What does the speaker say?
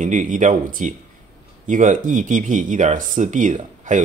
率 1.5G，一个 EDP 1.4B 的，还有。